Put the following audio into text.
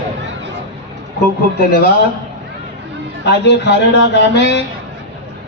ખૂબ ખૂબ ધન્યવાદ. આજે ખારેડા ગામે.